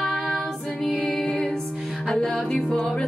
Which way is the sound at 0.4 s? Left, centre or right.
Left.